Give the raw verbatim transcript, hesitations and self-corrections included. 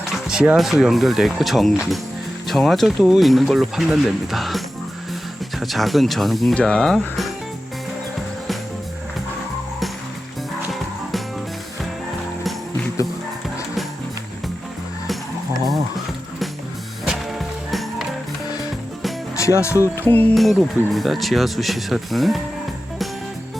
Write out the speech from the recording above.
지하수 연결되어 있고 전기, 정화조도 있는 걸로 판단됩니다. 자, 작은 정자. 여기도 어, 지하수 통으로 보입니다. 지하수 시설은.